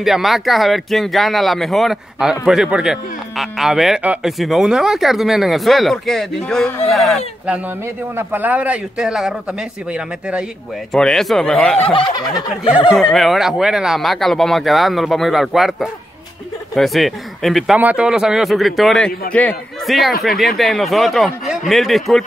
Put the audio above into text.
De hamacas, a ver quién gana la mejor. Ah, pues sí, porque, a ver, si no, uno va a quedar durmiendo en el suelo. No, porque yo, la Noemí dio una palabra y usted se la agarró también, si va a ir a meter ahí, güey. Por eso, mejor, mejor afuera en la hamaca los vamos a quedar, no los vamos a ir al cuarto. Entonces sí, invitamos a todos los amigos suscriptores que sigan pendientes de nosotros. Mil disculpas.